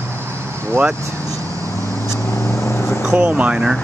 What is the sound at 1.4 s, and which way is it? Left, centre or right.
Vehicle, right.